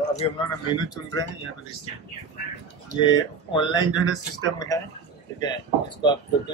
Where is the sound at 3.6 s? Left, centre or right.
Centre.